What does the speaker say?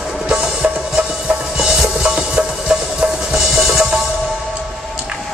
(no speech)